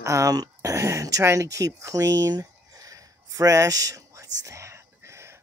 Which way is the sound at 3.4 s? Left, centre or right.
Right.